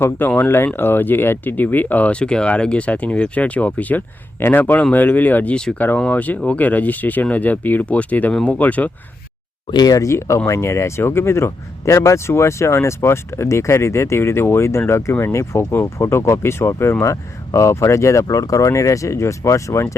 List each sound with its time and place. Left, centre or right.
0.3 s speech: left
4.4 s speech: left
4.6 s speech: left
10.0 s speech: left